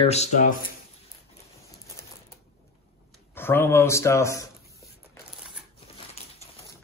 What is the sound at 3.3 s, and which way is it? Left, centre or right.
Speech, centre.